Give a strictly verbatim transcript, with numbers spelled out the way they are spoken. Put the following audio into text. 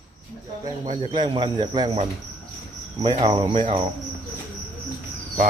อย่าแกล้งมันอย่าแกล้งมันอย่าแกล้งมัน ไม่เอาไม่เอา ไป